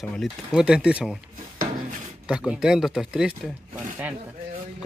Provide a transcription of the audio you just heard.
Samuelito. ¿Cómo te sentís, Samuel? ¿Estás contento? ¿Estás triste? Contento.